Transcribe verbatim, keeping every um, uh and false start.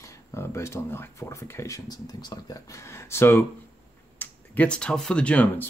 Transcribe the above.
uh, based on like fortifications and things like that. So it gets tough for the Germans.